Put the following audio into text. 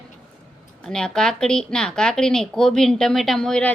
અને આ કાકડી, ના કાકડી નહીં, કોબી ને ટમેટા મોયરા.